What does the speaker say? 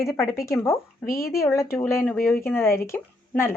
ഇത് പഠിപ്പിക്കുമ്പോൾ വീതിയുള്ള 2 ലൈൻ ഉപയോഗിക്കുന്നതായിരിക്കും നല്ലത്.